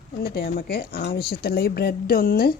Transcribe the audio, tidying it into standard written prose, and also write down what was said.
എന്നിട്ട് നമുക്ക് ആവശ്യത്തിനുള്ള ഈ ബ്രെഡ് ഒന്ന്